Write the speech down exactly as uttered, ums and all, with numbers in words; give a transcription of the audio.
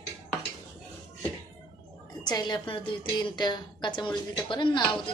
চাইলে আপনারা দুই তিনটা কাঁচামরিচ দিতে পারেন, নাও।